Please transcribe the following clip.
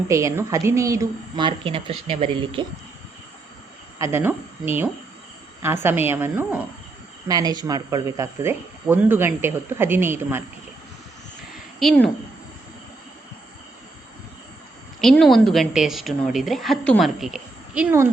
ಗಂಟೆಯನ್ನು 15 ಮಾರ್ಕಿನ ಪ್ರಶ್ನೆ ಬರೀಲಿಕ್ಕೆ ಅದನ್ನು ನೀವು ಆ ಸಮಯವನ್ನು ಮ್ಯಾನೇಜ್ ಮಾಡಿಕೊಳ್ಬೇಕಾಗ್ತದೆ. 1 ಗಂಟೆ ಹೊತ್ತು 15 ಮಾರ್ಕಿಗೆ. ಇನ್ನು 1 ಗಂಟೆಯಷ್ಟು ನೋಡಿದರೆ 10 ಮಾರ್ಕಿಗೆ. ಇನ್ನು ಒಂದು.